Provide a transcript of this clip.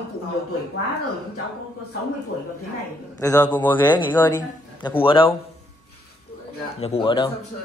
Cụ nhiều tuổi quá rồi, chúng cháu có 60 tuổi còn thế này. Được rồi, cụ ngồi ghế nghỉ ngơi đi. Nhà cụ ở đâu? Nhà cụ ở đâu?